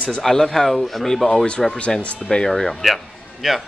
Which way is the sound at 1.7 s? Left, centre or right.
Left.